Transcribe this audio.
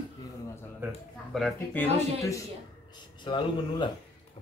Kalau nggak salah. Berarti virus itu selalu menular.